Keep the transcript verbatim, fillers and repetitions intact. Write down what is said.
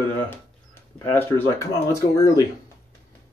But uh, the pastor is like, come on, let's go early.